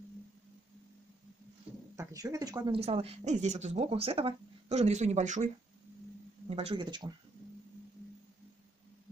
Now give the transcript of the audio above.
Так, еще веточку одну нарисовала. И здесь вот сбоку, с этого, тоже нарисую небольшую веточку.